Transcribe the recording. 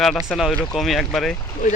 আছে না, ওই রকমই একবারে।